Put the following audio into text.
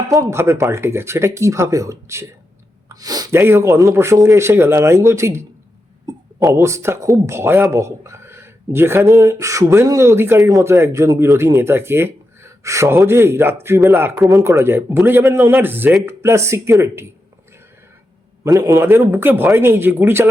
ব্যাপকভাবে পাল্টে গেছে। এটা কিভাবে হচ্ছে? যাই হোক, অন্য প্রসঙ্গে এসে গেলাম। আমি বলছি অবস্থা খুব ভয়াবহ, যেখানে শুভেন্দু অধিকারীর মতো একজন বিরোধী নেতাকে সহজেই রাত্রিবেলা আক্রমণ করা যায়। ভুলে যাবেন না ওনার Z+ security, মানে ওনাদেরও বুকে ভয় নেই যে গুলি চালা।